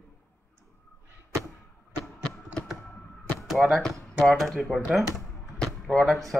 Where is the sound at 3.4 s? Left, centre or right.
Centre.